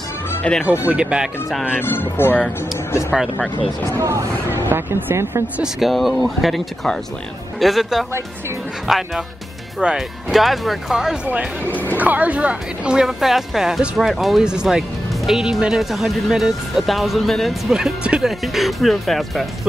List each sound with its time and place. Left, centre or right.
0.7 s speech: centre
1.8 s speech: left
4.0 s speech: right
4.5 s speech: right
5.6 s speech: centre
11.2 s speech: centre
11.7 s a sound: left
12.0 s speech: centre